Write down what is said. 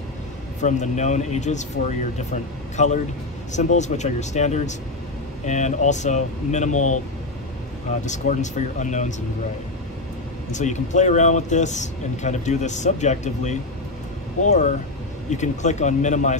from the known ages for your different colored symbols, which are your standards, and also minimal discordance for your unknowns in gray. And so you can play around with this and kind of do this subjectively, or you can click on minimize.